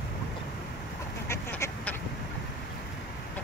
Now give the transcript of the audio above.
(no speech)